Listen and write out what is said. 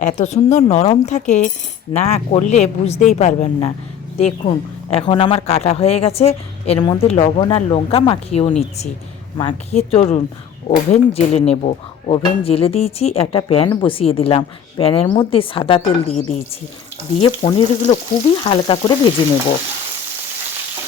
এত সুন্দর নরম থাকে, না করলে বুঝতেই পারবেন না। দেখুন এখন আমার কাটা হয়ে গেছে। এর মধ্যে লবণ আর লঙ্কা মাখিয়েও নিচ্ছি। মাখিয়ে চলুন ওভেন জেলে নেব। ওভেন জেলে দিয়েছি, একটা প্যান বসিয়ে দিলাম। প্যানের মধ্যে সাদা তেল দিয়ে দিয়েছি। দিয়ে পনিরগুলো খুবই হালকা করে ভেজে নেব।